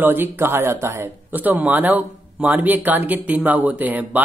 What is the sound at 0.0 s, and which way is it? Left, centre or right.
Speech, right.